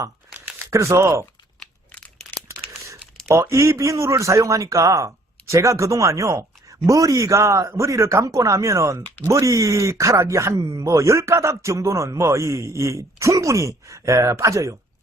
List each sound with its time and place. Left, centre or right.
0.3 s crumpling: right
0.6 s speech: right
2.5 s crumpling: right
3.2 s speech: right